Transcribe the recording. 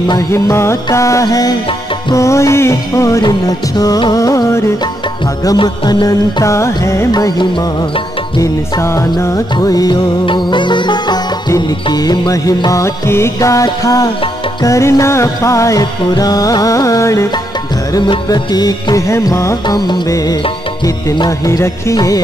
महिमा का है कोई और न छोर, अगम अनंता है महिमा इंसाना कोई और। इनकी महिमा की गाथा करना पाए पुराण, धर्म प्रतीक है माँ अम्बे इतना ही रखिए।